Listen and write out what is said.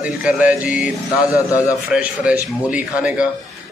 दिल कर रहा है जी ताज़ा ताज़ा फ्रेश फ्रेश मूली खाने का।